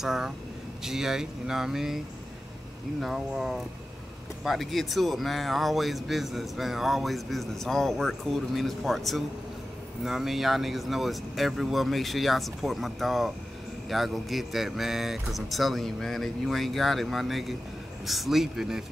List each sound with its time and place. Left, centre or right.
0.0 s speech: centre
3.0 s speech: centre